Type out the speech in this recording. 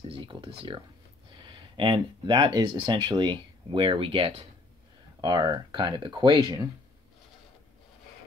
Is equal to 0. And that is essentially where we get our kind of equation.